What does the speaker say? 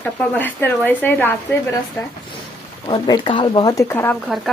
टप्पा बरसते रहे, वैसे ही रात से ही बरस रहा है। और बेड का हाल बहुत ही खराब, घर का।